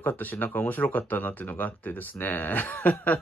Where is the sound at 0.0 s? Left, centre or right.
Left.